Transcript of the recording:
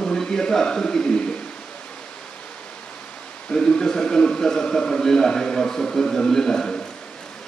म्हणेल की याचा अत्तर किती निघेल? आणि तुमच्यासारखा नुकताच आत्ता पडलेला आहे, व्हॉट्सअपवर जमलेला आहे.